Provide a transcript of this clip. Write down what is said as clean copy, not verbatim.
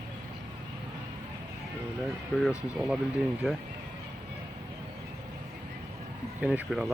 Şöyle görüyorsunuz, olabildiğince geniş bir alan.